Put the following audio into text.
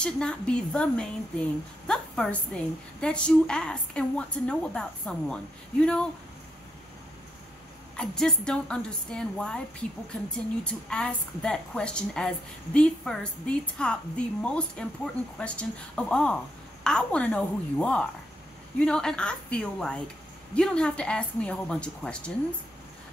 Should not be the main thing, the first thing that you ask and want to know about someone. You know, I just don't understand why people continue to ask that question as the first, the top, the most important question of all. I want to know who you are, you know, and I feel like you don't have to ask me a whole bunch of questions.